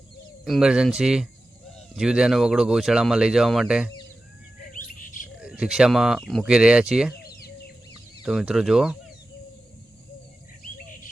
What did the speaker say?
Emergency જીવદયાનો વગડો ગૌશાળામાં લઈ જવા માટે રિક્ષામાં મૂકી રહ્યા છીએ. તો મિત્રો, જુઓ.